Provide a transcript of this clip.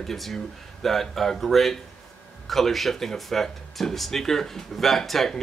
Gives you that great color shifting effect to the sneaker. VacTec